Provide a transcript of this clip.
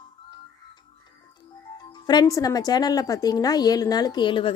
Friends, நம்ம சேனலில் பார்த்தீங்கன்னா 7 நாளுக்கு 7 வகை.